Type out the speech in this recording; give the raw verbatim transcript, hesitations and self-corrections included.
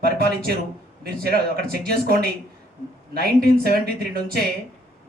పరిపాలించారు. మీరు చె- అక్కడ చెక్ చేసుకోండి, nineteen seventy three నుంచే.